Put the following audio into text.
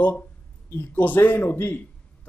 Il coseno di